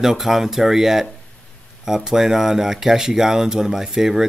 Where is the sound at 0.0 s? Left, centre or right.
Centre.